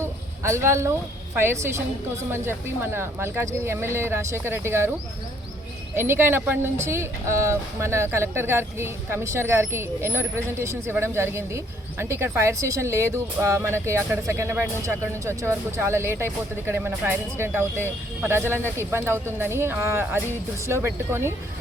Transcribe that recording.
అల్వాల్లో fire station కోసం అని చెప్పి మన మల్కాజ్గిరి ఎమ్మెల్యే రాజశేఖర రెడ్డి గారు ఎన్నికైనప్పటి నుంచి మన కలెక్టర్ గారికి, కమిషనర్ గారికి ఎన్నో రిప్రజెంటేషన్స్ ఇవ్వడం జరిగింది. అంటే ఇక్కడ ఫైర్ స్టేషన్ లేదు, మనకి అక్కడ సికింద్రాబాద్ నుంచి అక్కడ నుంచి వచ్చే వరకు చాలా లేట్ అయిపోతుంది, ఇక్కడ ఏమైనా ఫైర్ ఇన్సిడెంట్ అవుతే ప్రజలందరికీ ఇబ్బంది అవుతుందని అది దృష్టిలో పెట్టుకొని.